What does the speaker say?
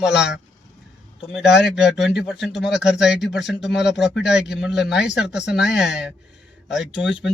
मला तुम्ही डायरेक्ट 20% तुम्हाला खर्च, 80% तुम्हाला प्रॉफिट आहे की. म्हणलं, नाही सर, तसं नाही आहे. एक 24.